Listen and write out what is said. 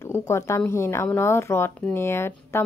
uko tam hin abono rod ni tam.